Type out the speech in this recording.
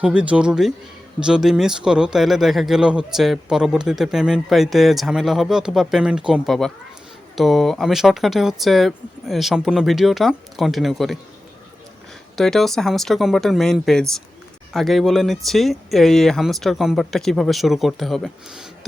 খুবই জরুরি। যদি মিস করো তাহলে দেখা গেল হচ্ছে পরবর্তীতে পেমেন্ট পাইতে ঝামেলা হবে অথবা পেমেন্ট কম পাবা। তো আমি শর্টকাটে হচ্ছে সম্পূর্ণ ভিডিওটা কন্টিনিউ করি। তো এটা হচ্ছে হামস্টার কম্বাটের মেইন পেজ। আগেই বলে নিচ্ছি এই হামস্টার কম্বাটটা কিভাবে শুরু করতে হবে। তো।